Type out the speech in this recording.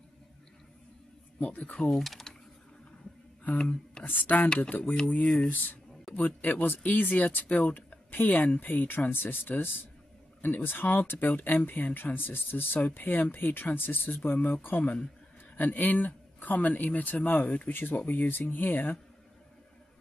What they call a standard that we all use. It was easier to build PNP transistors, and it was hard to build NPN transistors, so PNP transistors were more common. And in common emitter mode, which is what we're using here,